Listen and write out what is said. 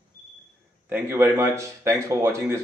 Thank you very much. Thanks for watching this.